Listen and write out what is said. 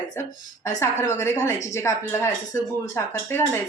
साखर वगैरे घालायची, जे काय आपल्याला घालायचं असेल गूळ साखर ते घालायचं.